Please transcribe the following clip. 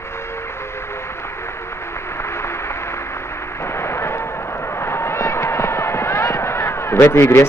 В этой игре